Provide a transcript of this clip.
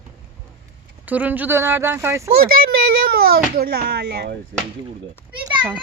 Turuncu dönerden kaysana. Bu da benim oldu nane. Hayır, seninki burada. Tamam.